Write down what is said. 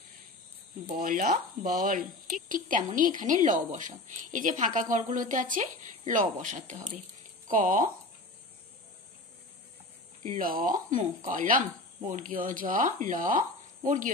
বল বল, ঠিক তেমনই এখানে ল বসাও। এই যে ফাঁকা ঘরগুলোতে আছে ল বসাতে হবে। ক ল ম কলম, বর্গীয় জ ল বর্গীয়।